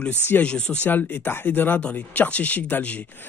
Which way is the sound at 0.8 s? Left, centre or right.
Left.